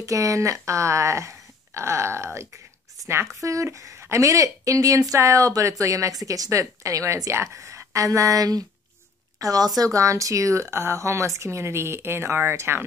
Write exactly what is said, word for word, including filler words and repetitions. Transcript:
Mexican, uh, uh, like snack food. I made it Indian style, but it's like a Mexican, but anyways, yeah. And then I've also gone to a homeless community in our town.